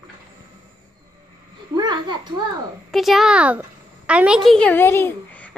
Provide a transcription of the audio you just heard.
Mura, I got 12. Good job. I'm making a video.